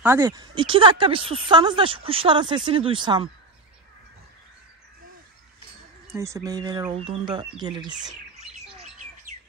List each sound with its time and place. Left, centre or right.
0.0 s speech: centre
6.1 s speech: centre